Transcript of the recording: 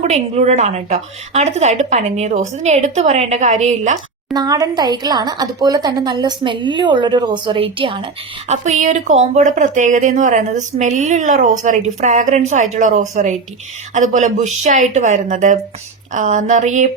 കൂടെ ഇൻക്ലൂഡഡ് ആണ് കേട്ടോ. അടുത്തതായിട്ട് പനിനീർ റോസ്. ഇതിന് എടുത്തു പറയേണ്ട കാര്യമില്ല, നാടൻ തൈകളാണ്. അതുപോലെ തന്നെ നല്ല സ്മെല്ലും ഉള്ളൊരു റോസ് വെറൈറ്റി ആണ്. അപ്പോൾ ഈ ഒരു കോംബോയുടെ പ്രത്യേകത എന്ന് പറയുന്നത് സ്മെല്ലുള്ള rose variety, fragrance ആയിട്ടുള്ള റോസ് വെറൈറ്റി, അതുപോലെ ബുഷായിട്ട് വരുന്നത്, നിറയെ.